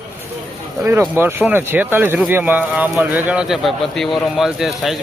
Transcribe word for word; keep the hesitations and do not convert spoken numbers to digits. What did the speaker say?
તો મિત્રો, બસો ને છેતાલીસ રૂપિયામાં આ માલ વેચાણો છે ભાઈ. પત્તીવાળો માલ છે, સાઈઝ.